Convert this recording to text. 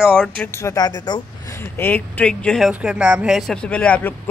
और ट्रिक्स बता देता हूँ। एक ट्रिक जो है उसका नाम है, सबसे पहले आप लोग।